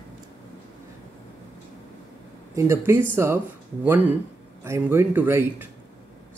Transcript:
In the place of 1, I am going to write.